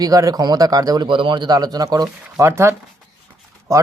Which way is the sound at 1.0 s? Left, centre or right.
Right.